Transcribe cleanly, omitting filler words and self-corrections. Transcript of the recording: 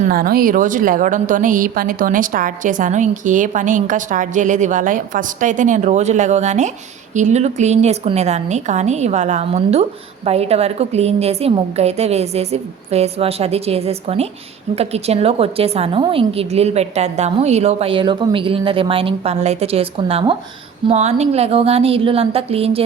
ఈరోజు లెగవడంతోనే ఈ పనితోనే స్టార్ట్ చేశాను. ఇంక ఏ పని ఇంకా స్టార్ట్ చేయలేదు ఇవాళ. ఫస్ట్ అయితే నేను రోజు లెగవగానే ఇల్లులు క్లీన్ చేసుకునేదాన్ని, కానీ ఇవాళ ముందు బయట వరకు క్లీన్ చేసి ముగ్గు అయితే వేసేసి ఫేస్ వాష్ అది చేసేసుకొని ఇంకా కిచెన్లోకి వచ్చేసాను. ఇంక ఇడ్లీలు పెట్టేద్దాము, ఈలోపు అయ్యేలోపు మిగిలిన రిమైనింగ్ పనులు అయితే చేసుకుందాము. Morning లెగవగానే ఇల్లులంతా clean.